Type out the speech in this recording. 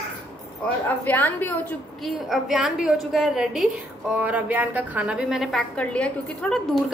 और अव्यान भी हो चुका है रेडी। और अव्यान का खाना भी मैंने पैक कर लिया क्योंकि थोड़ा दूर।